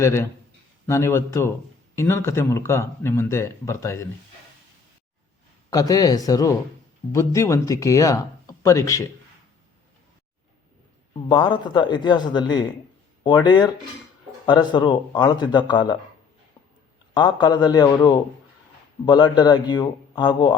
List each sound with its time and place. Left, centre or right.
0.0 s speech: centre
5.7 s speech: centre
11.3 s speech: centre
17.2 s speech: centre